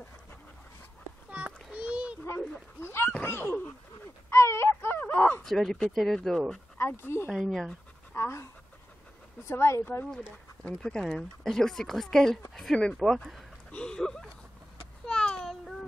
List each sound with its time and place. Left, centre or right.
1.3 s a sound: centre
2.8 s a sound: left
4.3 s wail: left
5.4 s speech: centre
6.8 s speech: left
7.2 s speech: centre
8.1 s speech: left
9.5 s speech: left
10.6 s speech: centre
13.1 s speech: centre
13.7 s a sound: centre